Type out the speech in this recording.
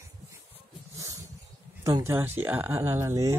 Tong cara si AA lalale.